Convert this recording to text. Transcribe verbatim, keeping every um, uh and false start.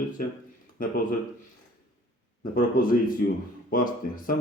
На, на пропозицію впасти сам.